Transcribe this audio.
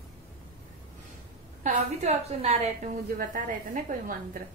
अभी तो आप सुना रहे थे, मुझे बता रहे थे ना कोई मंत्र।